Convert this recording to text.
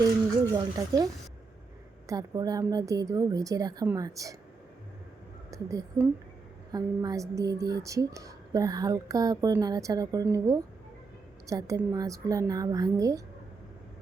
নিব জলটাকে। তারপরে আমরা দিয়ে দেবো ভেজে রাখা মাছ। তো দেখুন, আমি মাছ দিয়ে দিয়েছি। এবার হালকা করে নাড়াচাড়া করে নেব যাতে মাছগুলো না ভাঙে।